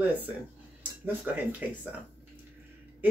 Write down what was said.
Listen, let's go ahead and taste some.